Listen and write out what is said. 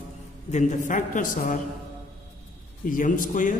Then the factors are m square.